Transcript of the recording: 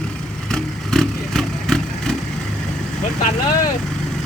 มันตัดเลย